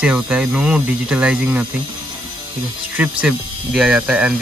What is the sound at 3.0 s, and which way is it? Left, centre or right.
Speech, centre.